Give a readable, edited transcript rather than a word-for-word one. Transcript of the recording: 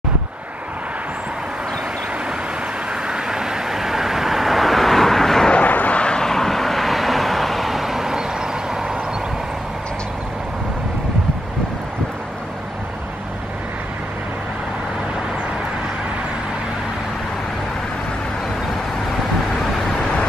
(no speech)